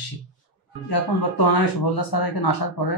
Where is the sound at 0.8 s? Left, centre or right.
Left.